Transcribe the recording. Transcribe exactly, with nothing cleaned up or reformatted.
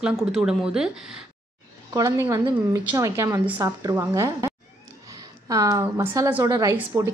கொடுத்து விடும் போது குழந்தைங்க வந்து மிச்சம் வைக்காமல் வந்து சாப்பிட்ருவாங்க. மசாலாஸோட ரைஸ் போட்டு.